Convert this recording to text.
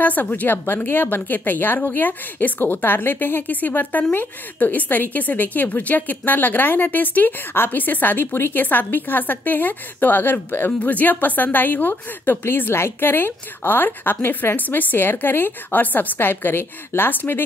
सा भुजिया बन गया, बन के तैयार हो गया। इसको उतार लेते हैं किसी बर्तन में। तो इस तरीके से देखिए भुजिया कितना लग रहा है ना टेस्टी। आप इसे सादी पूरी के साथ भी खा सकते हैं। तो अगर भुजिया पसंद आई हो तो प्लीज लाइक करें और अपने फ्रेंड्स में शेयर करें और सब्सक्राइब करें। लास्ट में।